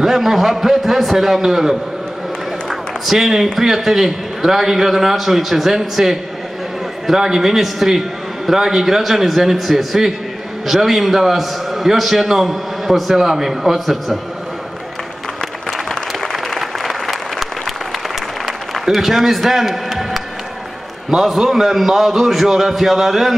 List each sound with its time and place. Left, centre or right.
0.0 s a man's voice: centre
2.7 s a sound: centre
3.5 s a man's voice: centre
15.9 s applause: centre
18.4 s a sound: centre
21.1 s a man's voice: centre